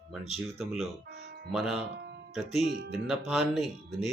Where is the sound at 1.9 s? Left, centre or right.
Right.